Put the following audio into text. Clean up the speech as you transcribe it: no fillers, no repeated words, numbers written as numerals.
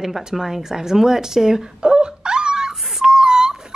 Heading back to mine because I have some work to do. Oh, sloth!